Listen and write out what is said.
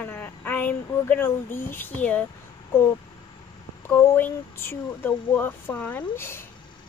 We're gonna leave here, going to the Wolf Farms.